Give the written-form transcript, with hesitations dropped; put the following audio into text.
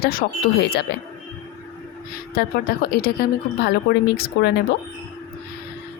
শক্ত হয়ে যাবে। তারপর দেখো, এটাকে আমি খুব ভালো করে মিক্স করে নেব।